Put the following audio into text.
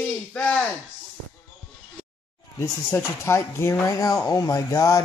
Defense! This is such a tight game right now. Oh my god.